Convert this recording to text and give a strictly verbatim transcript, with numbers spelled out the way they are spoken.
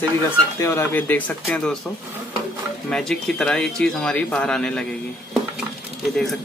भी कर सकते हैं। और आप ये देख सकते हैं दोस्तों, मैजिक की तरह ये चीज़ हमारी बाहर आने लगेगी। ये देख सकते।